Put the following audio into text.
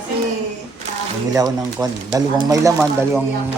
Bumili ako ng kwan. Dalawang may laman, dalawang.